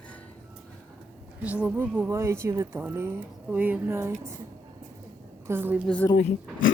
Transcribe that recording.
Жлоби бувають і в Італії, виявляється. Козли без рогів.